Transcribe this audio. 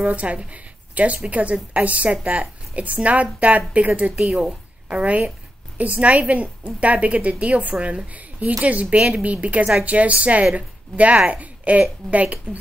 Tag just because I said that. It's not that big of a deal, alright? It's not even that big of a deal for him. He just banned me because I just said that it, like,